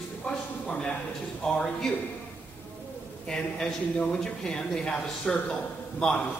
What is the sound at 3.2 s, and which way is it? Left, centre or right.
Speech, centre.